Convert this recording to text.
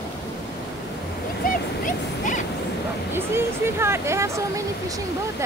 He takes big steps. You see, sweetheart, they have so many fishing boats.